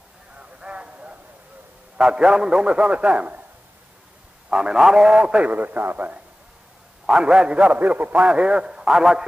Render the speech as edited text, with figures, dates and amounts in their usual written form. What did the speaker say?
Now, gentlemen, don't misunderstand me. I mean, I'm all in favor of this kind of thing. I'm glad you got a beautiful plant here. I'd like to